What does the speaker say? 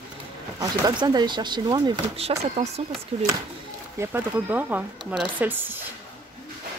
Alors j'ai pas besoin d'aller chercher loin, mais il faut que je fasse attention parce que il n'y a pas de rebord. Voilà, celle-ci.